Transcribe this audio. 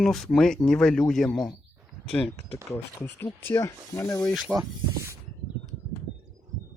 Ми нівелюємо. Так, така ось конструкція в мене вийшла.